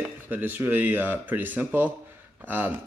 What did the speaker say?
But it's really pretty simple.